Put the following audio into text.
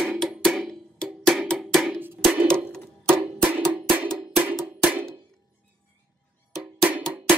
(no speech)